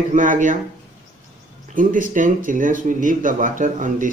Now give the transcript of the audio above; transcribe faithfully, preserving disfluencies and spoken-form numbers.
में आ गया। In this tank, children, we leave the water on this.